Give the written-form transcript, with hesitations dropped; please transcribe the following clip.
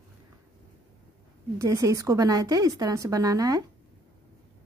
जैसे इसको बनाए थे इस तरह से बनाना है।